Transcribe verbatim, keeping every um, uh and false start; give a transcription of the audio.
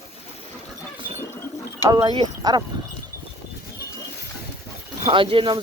Allah iyi. Arap. Acı.